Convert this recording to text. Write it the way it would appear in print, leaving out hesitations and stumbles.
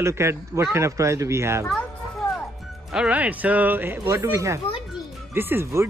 Look at what kind of toys do we have. All right, so what do we have? Woody. This is Woody.